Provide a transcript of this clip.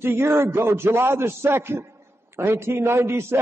A year ago, July the 2nd, 1997.